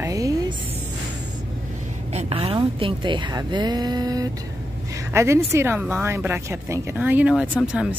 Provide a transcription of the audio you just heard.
Rice, and I don't think they have it. I didn't see it online, but I kept thinking, oh, you know what? Sometimes